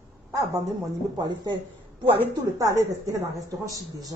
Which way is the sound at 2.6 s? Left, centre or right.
Right.